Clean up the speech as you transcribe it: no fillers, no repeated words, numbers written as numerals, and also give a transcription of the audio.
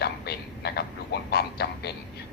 จำเป็นนะครับอยู่บนความจำเป็น